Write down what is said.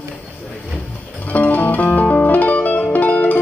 (no speech)